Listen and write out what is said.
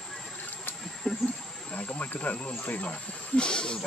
អាក៏មិនគិតថាខ្លួនពេកមក។